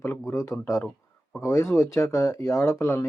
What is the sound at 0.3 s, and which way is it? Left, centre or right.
Speech, left.